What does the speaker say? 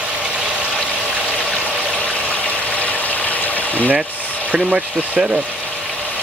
And that's pretty much the setup.